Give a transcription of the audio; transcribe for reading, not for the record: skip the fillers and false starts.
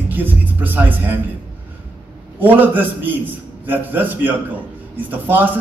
It gives its precise handling. All of this means that this vehicle is the fastest.